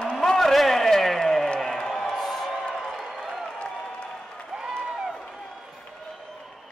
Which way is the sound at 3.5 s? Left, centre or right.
Left.